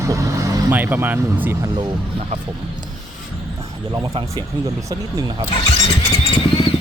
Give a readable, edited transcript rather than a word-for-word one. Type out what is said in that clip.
ผมไมล์ประมาณ 14,000 โลนะครับผม เดี๋ยวลองมาฟังเสียงเครื่องยนต์ดูสักนิดนึงนะครับ